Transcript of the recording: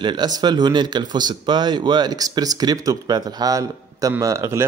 للأسفل. هنالك ال FaucetPay وال Express Crypto بطبيعة الحال تم إغلاق.